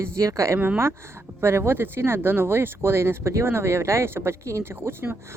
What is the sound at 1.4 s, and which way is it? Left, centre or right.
Speech, right.